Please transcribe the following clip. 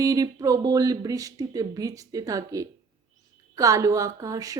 প্রবল বৃষ্টিতে ভিজতে থাকে। কালো আকাশ।